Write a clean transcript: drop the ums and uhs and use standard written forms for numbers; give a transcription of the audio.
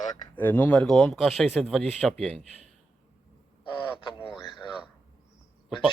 Tak. Numer gołąbka 625. A, to mój, ja. To.